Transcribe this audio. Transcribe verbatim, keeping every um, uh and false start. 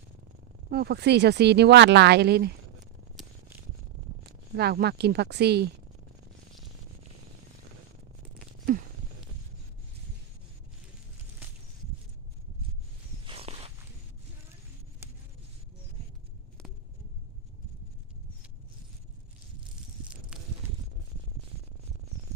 โอ้ผักซี่ชาวซีนี่วาดลายอะไรนี่ เรามักกินผักซี่